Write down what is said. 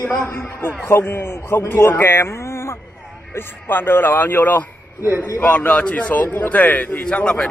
Cũng không thua kém Xpander là bao nhiêu đâu. Còn chỉ số cụ thể thì chắc là phải.